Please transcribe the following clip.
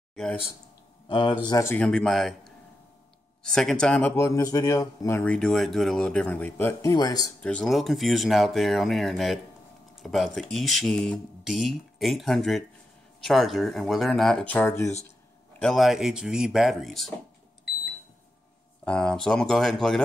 Guys, this is actually going to be my second time uploading this video. I'm going to redo it, do it a little differently. But anyways, there's a little confusion out there on the internet about the Eachine D800 charger and whether or not it charges LiHV batteries. So I'm going to go ahead and plug it up.